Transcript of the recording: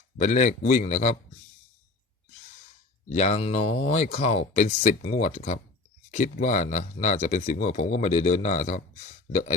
เป็นเลขวิ่งนะครับ อย่างน้อยเข้าเป็น10งวดครับ คิดว่านะน่าจะเป็น10งวดผมก็ไม่ได้เดินหน้าครับ